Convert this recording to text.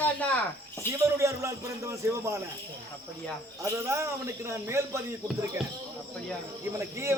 சிவனுடைய அருளால் பிறந்தவன் சிவபாலன். அப்படியா? அததான் அவனுக்கு நான் மேல் பதவி கொடுத்திருக்கேன். அப்படியா? இவனை கீழே.